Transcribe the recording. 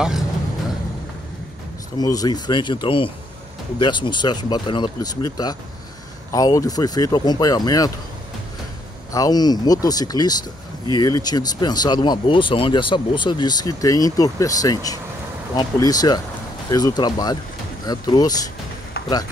Estamos em frente, então, o 17º Batalhão da Polícia Militar, aonde foi feito o acompanhamento a um motociclista e ele tinha dispensado uma bolsa, onde essa bolsa diz que tem entorpecente. Então a polícia fez o trabalho, né, trouxe para cá.